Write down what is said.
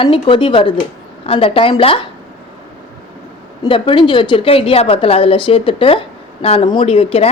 தண்ணி கொதி வருது. அந்த டைமில் இந்த பிழிஞ்சு வச்சுருக்க இடியாப்பத்தில் அதில் சேர்த்துட்டு நான் மூடி வைக்கிறேன்.